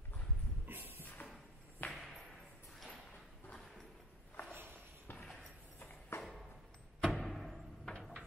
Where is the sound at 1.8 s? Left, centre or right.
Left.